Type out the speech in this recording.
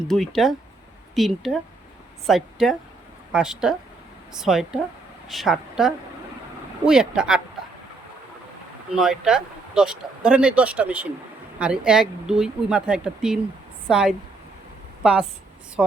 2টা, 3টা, 4টা, 5টা, 6টা, 7টা, ওই একটা 8টা, 9টা, 10টা। ধরেন এই 10টা মেশিন। আর 1, 2, ওই মাথায় একটা 3, 4, 5, 6।